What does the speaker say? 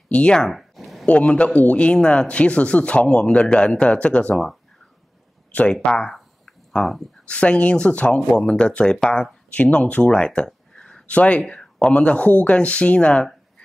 一样，我们的五音呢，其实是从我们的人的这个什么嘴巴啊，声音是从我们的嘴巴去弄出来的，所以我们的呼跟吸呢。